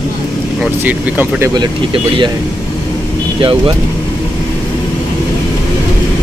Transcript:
और सीट भी कंफर्टेबल है, ठीक है, बढ़िया है। क्या हुआ?